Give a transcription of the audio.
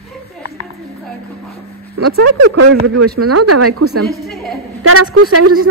No całe kółko już robiłyśmy, no dawaj kusem. Teraz kusem już jest.